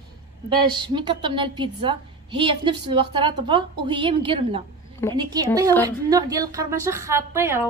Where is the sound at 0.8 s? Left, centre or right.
Centre.